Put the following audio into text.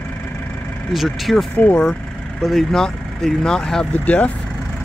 These are tier 4, but they do not have the def.